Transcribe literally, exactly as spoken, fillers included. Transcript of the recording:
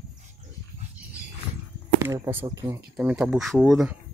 Olha a paçoquinha aqui também tá buchuda.